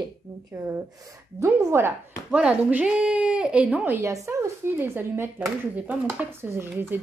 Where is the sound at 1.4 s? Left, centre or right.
Right.